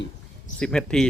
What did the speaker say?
10 HT.